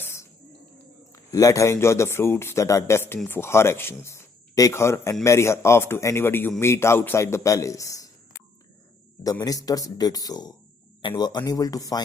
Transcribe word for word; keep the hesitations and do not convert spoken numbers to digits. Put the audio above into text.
Let her enjoy the fruits that are destined for her actions. Take her and marry her off to anybody you meet outside the palace. The ministers did so and were unable to find.